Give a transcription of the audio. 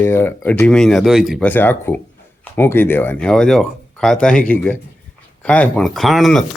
2.5 મહિના દોઈતી, પછી આખું મૂકી દેવાની. હવે જો ખાતા શીખી ગઈ, ખાય પણ ખાણ નથી.